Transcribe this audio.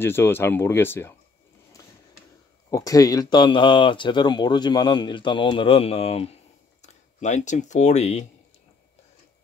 저 잘 모르겠어요. 오케이, 일단 제대로 모르지만은 일단 오늘은 1940.